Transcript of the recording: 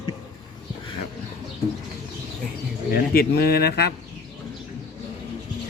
ครับ เหรียญติดมือนะครับ